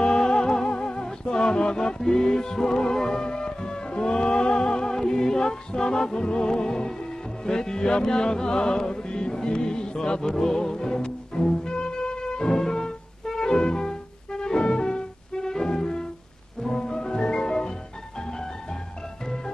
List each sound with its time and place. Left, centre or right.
0.0 s music: centre
2.0 s music: centre
19.2 s music: centre